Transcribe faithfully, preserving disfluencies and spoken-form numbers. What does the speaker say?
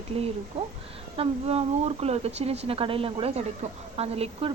இருக்கும். நம்ம ஊருக்குள்ளே இருக்க சின்ன சின்ன கடையிலும் கூட கிடைக்கும் அந்த லிக்விட்.